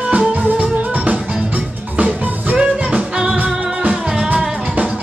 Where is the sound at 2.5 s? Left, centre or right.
Centre.